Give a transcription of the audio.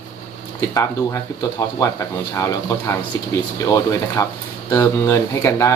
ติดตามดูฮะ Crypto Talk ทุกวัน8โมงเช้าแล้วก็ทาง CKB Studio ด้วยนะครับ เติมเงินให้กันได้